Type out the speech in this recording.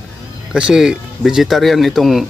Kasi vegetarian itong